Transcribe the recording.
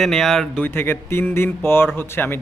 নেয়ার 2 থেকে 3 দিন পর হচ্ছে আমি।